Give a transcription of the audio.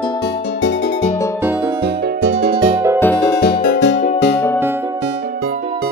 (no speech)